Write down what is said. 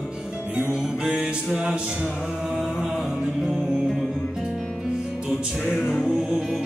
Iubește așa de mult tot cerul.